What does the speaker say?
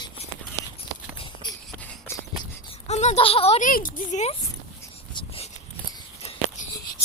Ama daha oraya gideceğiz.